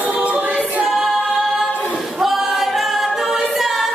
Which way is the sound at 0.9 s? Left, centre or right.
Centre.